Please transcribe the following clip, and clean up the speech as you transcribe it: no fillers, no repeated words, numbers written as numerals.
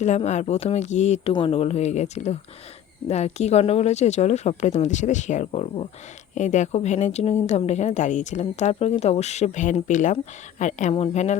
আর প্রথমে গিয়ে একটু গন্ডগোল হয়ে গেছিলো। আর কী গন্ডগোল হয়েছে চলো সবটাই তোমাদের সাথে শেয়ার করব। এই দেখো ভ্যানের জন্য কিন্তু আমরা এখানে দাঁড়িয়েছিলাম, তারপর কিন্তু অবশ্যই ভ্যান পেলাম। আর এমন ভ্যান।